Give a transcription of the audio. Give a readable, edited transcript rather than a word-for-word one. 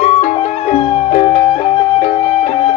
(no speech)